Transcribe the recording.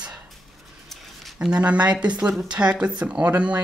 And then I made this little tag with some autumn